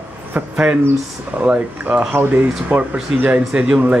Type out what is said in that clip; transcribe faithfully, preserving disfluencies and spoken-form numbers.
Fans, like uh, how they support Persija in stadium, like.